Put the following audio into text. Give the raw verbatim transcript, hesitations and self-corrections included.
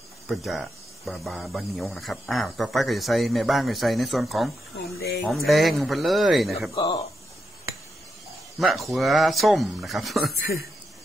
เปิ้นจะบาบาบาเหนียวนะครับอ้าวต่อไปก็จะใส่แม่บ้างก็ใส่ในส่วนของ หอมแดง หอมแดงลงไปเลยนะครับ ก็ มะเขือส้มนะครับ